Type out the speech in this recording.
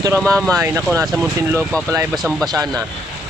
Ito Mamay, nako, nasa Muntinlupa pala, basang-basa na.